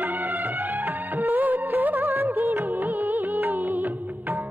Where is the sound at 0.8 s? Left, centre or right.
Right.